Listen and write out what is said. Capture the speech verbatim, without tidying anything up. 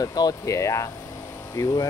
高铁呀，比如说。